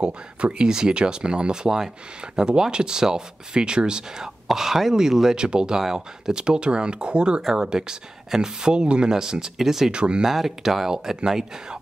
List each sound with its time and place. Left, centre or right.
0.0 s speech: right
4.5 s speech: centre
9.8 s speech: right
10.2 s speech: centre